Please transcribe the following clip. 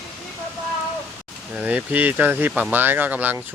อันนี้พี่เจ้าหน้าที่ป่าไม้ก็กำลัง